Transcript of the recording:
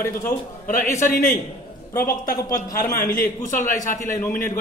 गरेको छौँ र यसरी नै प्रवक्ताको पदभारमा हामीले कुशल राई साथीलाई नोमिनेट।